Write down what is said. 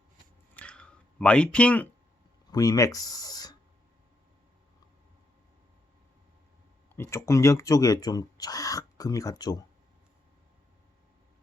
마이핑 VMAX. 조금 옆쪽에 좀 쫙 금이 갔죠.